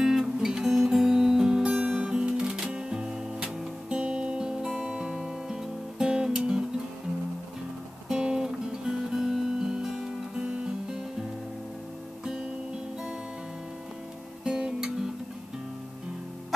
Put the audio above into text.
(no speech)